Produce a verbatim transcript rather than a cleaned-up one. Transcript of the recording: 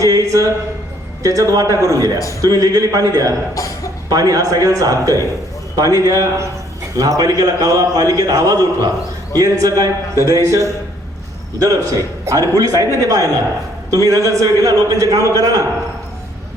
यायचं त्याच्यात वाटा करून दिल्या. तुम्ही लिगली पाणी द्या, पाणी हा सगळ्यांचा हक्क आहे, पाणी द्या. महापालिकेला कळवा, पालिकेत आवाज उठवा. यांचं काय तर दहशत, दडपशाही. आणि पोलीस आहेत ना ते पाहायला. तुम्ही नगरसेवक आहे ना, लोकांचे कामं करा ना.